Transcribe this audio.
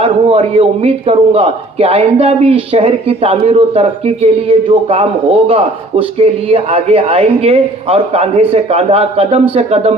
हूँ और ये उम्मीद करूंगा कि आइंदा भी इस शहर की तामीर और तरक्की के लिए जो काम होगा उसके लिए आगे आएंगे और कांधे से कांधा, कदम से कदम।